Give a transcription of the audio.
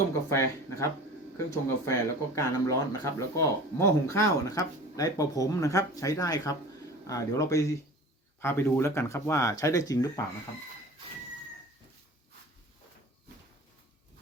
ต้มกาแฟนะครับ เครื่องชงกาแฟแล้วก็กาน้ำร้อนนะครับ แล้วก็หม้อหุงข้าวนะครับได้เป่าผมนะครับ ใช้ได้ครับเดี๋ยวเราไป พาไปดูแล้วกันครับว่าใช้ได้จริงหรือเปล่านะครับ